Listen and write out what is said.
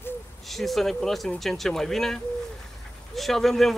Și să ne cunoaștem din ce în ce mai bine. Și avem de